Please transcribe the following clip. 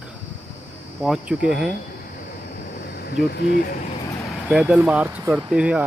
पहुंच चुके हैं, जो कि पैदल मार्च करते हुए।